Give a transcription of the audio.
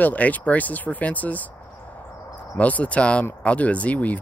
Build H braces for fences. Most of the time, I'll do a Z-weave